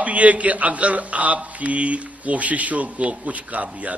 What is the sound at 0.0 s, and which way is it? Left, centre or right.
A man's voice, right.